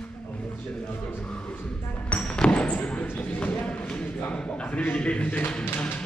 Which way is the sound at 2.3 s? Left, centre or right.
Left.